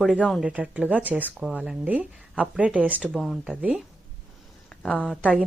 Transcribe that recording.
పొడిగా ఉండేటట్లుగా చేసుకోవాలండి. అప్పుడే టేస్ట్ బాగుంటుంది. తగిన.